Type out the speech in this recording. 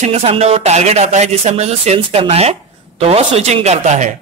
के सामने वो टारगेट आता है जिसे हमने सेंस करना है तो वो स्विचिंग करता है।